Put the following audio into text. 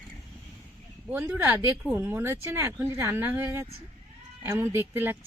বন্ধুরা দেখুন, মনে হচ্ছে না এখনই রান্না হয়ে গেছে, এমন দেখতে লাগছে।